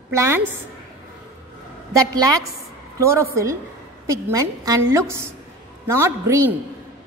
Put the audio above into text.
Plants that lacks chlorophyll pigment and looks not green.